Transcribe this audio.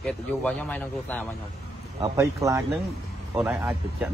កិត្តិយសរបស់ខ្ញុំហើយនិងគ្រួសាររបស់ខ្ញុំ។ ភ័យខ្លាចហ្នឹងអូនឯងអាចបញ្ជាក់។